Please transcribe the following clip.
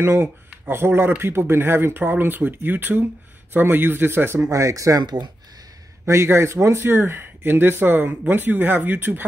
I know a whole lot of people have been having problems with YouTube, so I'm gonna use this as my example. Now you guys, once you're in this, once you have YouTube.